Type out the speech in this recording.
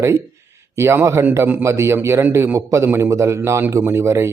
யமகண்டம் மதியம் 2:30 மணி முதல் 4 மணி வரை.